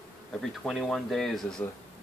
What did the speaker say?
Every 21 days is a